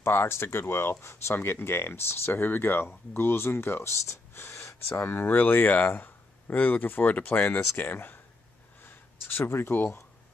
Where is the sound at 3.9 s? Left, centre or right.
Left.